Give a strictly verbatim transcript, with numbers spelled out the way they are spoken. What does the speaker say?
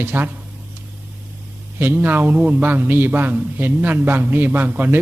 ชัด เห็นเงานู่นบ้างนี่บ้างเห็นนั่นบ้างนี่บ้างก็นึก